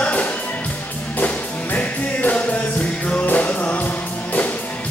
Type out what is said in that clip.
Make it up as we go along.